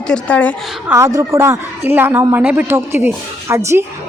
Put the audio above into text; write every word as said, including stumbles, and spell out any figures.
ಇರ್ತಾಳೆ. ಆದರೂ ಕೂಡ ಇಲ್ಲ, ನಾವು ಮನೆ ಬಿಟ್ಟು ಹೋಗ್ತೀವಿ ಅಜ್ಜಿ.